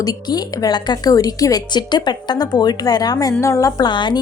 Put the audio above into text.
ഒതുക്കി വിളക്കൊക്കെ ഒരുക്കി വെച്ചിട്ട് പെട്ടെന്ന് പോയിട്ട് വരാമെന്നുള്ള.